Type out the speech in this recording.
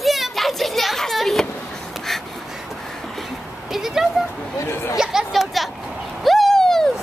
That's it. That has to be him. Is it Delta? Yeah, that's Delta. Woo!